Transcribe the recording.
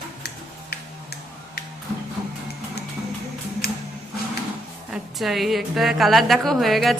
আচ্ছা, এই একটা কালার দেখো হয়ে গেছে।